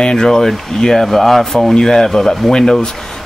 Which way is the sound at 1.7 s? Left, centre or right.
Centre.